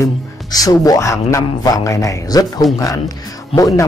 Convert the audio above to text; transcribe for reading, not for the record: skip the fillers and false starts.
Sâu bọ hàng năm vào ngày này rất hung hãn. Mỗi năm.